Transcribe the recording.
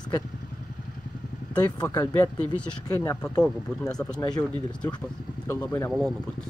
Kad taip pakalbėt, tai visiškai nepatogu būtų, nes, ta prasme, žiauriai didelis triukšmas ir labai nemalonu būtų.